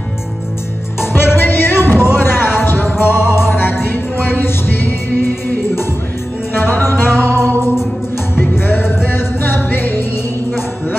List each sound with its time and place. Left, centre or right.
1.1 s music: left